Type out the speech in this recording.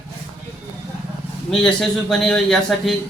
मी यशस्वीपणे यासाठी.